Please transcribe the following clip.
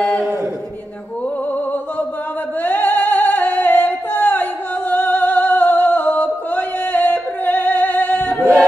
Він голуба вбив, та й голубкою прибив.